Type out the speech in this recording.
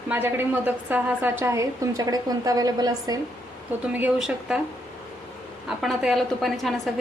माझ्याकडे मोदकचा हा साचा आहे, तुमच्याकडे कोणता अवेलेबल असेल तो तुम्ही घेऊ शकता. आपण आता याला तुपाने छान असं.